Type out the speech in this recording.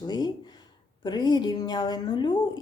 Прирівняли нулю.